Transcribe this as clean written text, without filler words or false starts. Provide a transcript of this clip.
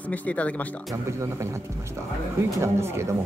勧めしていただきました。ジャンブジの中に入ってきました。雰囲気なんですけれども、